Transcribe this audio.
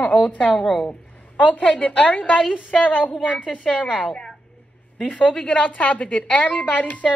Old Town Road. Okay, did everybody share out who wanted to share out? Before we get off topic, did everybody share?